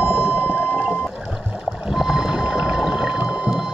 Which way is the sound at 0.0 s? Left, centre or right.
Right.